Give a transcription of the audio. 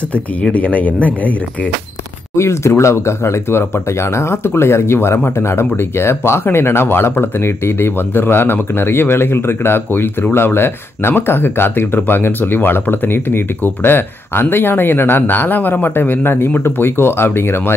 பாசத்துக்கு ஈடு என என்னங்க இருக்கு? கோயில் திருவிழாவுக்காக அழைத்து வரப்பட்ட யானை ஆத்துக்குள்ள இறங்கி வரமாட்டேன்னு அடம் பிடிக்க, பாகன் என்னன்னா வாழைப்பழத்தை நீட்டி, டேய் வந்துடுறா, நமக்கு நிறைய வேலைகள் இருக்குடா, கோயில் திருவிழாவில் நமக்காக காத்துக்கிட்டு இருப்பாங்கன்னு சொல்லி வாழைப்பழத்தை நீட்டி நீட்டி கூப்பிட, அந்த யானை என்னன்னா நான்லாம் வரமாட்டேன், வேணா நீ மட்டும் போய்க்கோ அப்படிங்கிற மாதிரி.